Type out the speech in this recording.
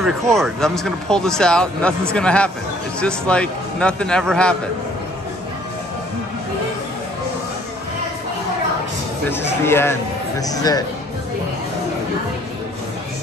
Record. I'm just gonna pull this out. Nothing's gonna happen. It's just like nothing ever happened. This is the end. This is it.